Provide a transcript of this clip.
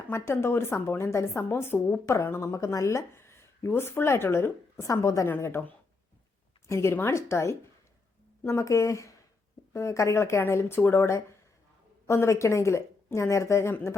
മറ്റെന്തോ ഒരു സംഭവമാണ്. എന്തായാലും സംഭവം സൂപ്പറാണ്. നമുക്ക് നല്ല യൂസ്ഫുള്ളായിട്ടുള്ളൊരു സംഭവം തന്നെയാണ് കേട്ടോ. എനിക്കൊരുപാട് ഇഷ്ടമായി. നമുക്ക് കറികളൊക്കെ ആണെങ്കിലും ചൂടോടെ ഒന്ന് വെക്കണമെങ്കിൽ ഞാൻ നേരത്തെ.